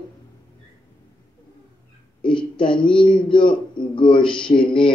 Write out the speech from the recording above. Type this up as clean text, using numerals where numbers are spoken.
Estanildo Goyeneche.